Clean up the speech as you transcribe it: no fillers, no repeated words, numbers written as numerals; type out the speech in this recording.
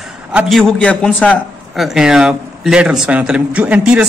अब ये हो गया कौन सा लेटरल स्पाइनोथैलेमिक। जो एंटीरियर।